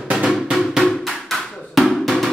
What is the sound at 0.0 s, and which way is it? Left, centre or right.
Drum, centre.